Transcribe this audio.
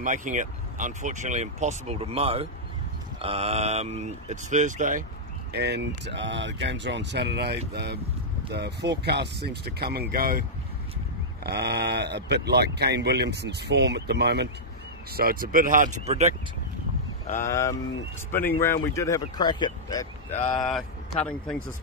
Making it unfortunately impossible to mow. It's Thursday and the games are on Saturday. The forecast seems to come and go, a bit like Kane Williamson's form at the moment, so it's a bit hard to predict. Spinning round, we did have a crack at cutting things this